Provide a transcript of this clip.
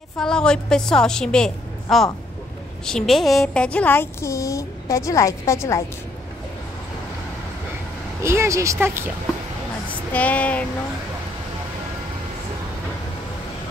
Fala oi pro pessoal, Chimbê. Ó, Chimbê, pede like, pede like, pede like. E a gente tá aqui, ó, lado externo.